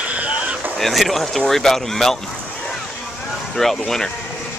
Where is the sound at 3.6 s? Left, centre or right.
Centre.